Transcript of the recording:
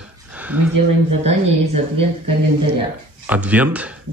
Мы делаем задание из адвент-календаря. Адвент?